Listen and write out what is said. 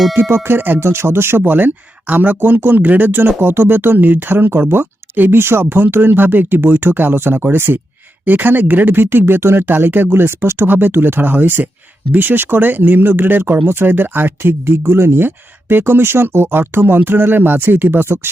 কর্তৃপক্ষের একজন সদস্য বলেন, আমরা কোন কোন গ্রেডের জন্য কত বেতন নির্ধারণ করব এ বিষয়ে অভ্যন্তরীণভাবে একটি বৈঠকে আলোচনা করেছি। এখানে গ্রেড ভিত্তিক বেতনের তালিকাগুলো স্পষ্টভাবে তুলে ধরা হয়েছে। বিশেষ করে নিম্ন গ্রেডের কর্মচারীদের আর্থিক দিকগুলো নিয়ে পে কমিশন ও অর্থ মন্ত্রণালয়ের মাঝে ইতিবাচক।